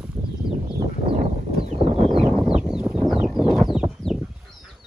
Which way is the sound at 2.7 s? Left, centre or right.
Centre.